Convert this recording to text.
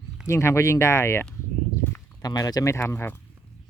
ยิ่งทำก็ยิ่งได้อะ ทำไมเราจะไม่ทำครับ